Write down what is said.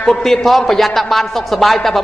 គតទៀតផង ប្រយ័ត្នតែបានសុខសប្បាយតែ។